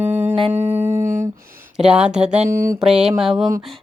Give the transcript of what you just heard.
രാധതൻ പ്രേമവും.